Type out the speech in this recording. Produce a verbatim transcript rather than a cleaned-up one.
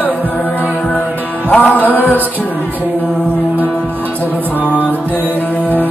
Hollers cuckoo, till before the day.